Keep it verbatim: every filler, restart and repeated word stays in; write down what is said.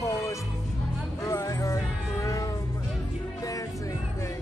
Polish bride or groom dancing thing.